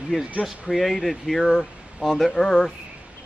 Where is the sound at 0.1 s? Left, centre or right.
Centre.